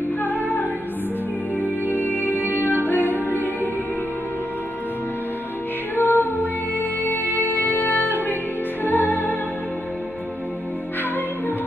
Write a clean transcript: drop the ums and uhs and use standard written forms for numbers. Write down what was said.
I still believe you will return. I know.